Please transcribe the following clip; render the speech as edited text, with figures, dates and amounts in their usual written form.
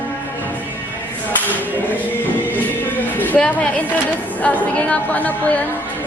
Kuya, introduce. Sige nga po, ano po yan?